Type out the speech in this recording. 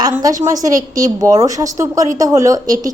পাঙ্গাস মাছের একটি বড় স্বাস্থ্য উপকারিতা হলো এটি।